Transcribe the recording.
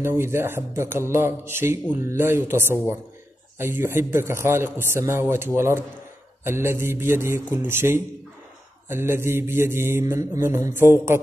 إذا أحبك الله شيء لا يتصور، أن يحبك خالق السماوات والأرض الذي بيده كل شيء، الذي بيده من هم فوقك.